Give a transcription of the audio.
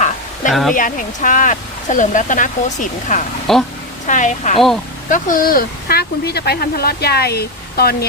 ในอุทยานแห่งชาติ เฉลิมรัตนโกสินทร์ค่ะ อ๋อ ใช่ค่ะ อ๋อ ก็คือถ้าคุณพี่จะไปถ้ำทะลอดใหญ่ตอนเนี้ย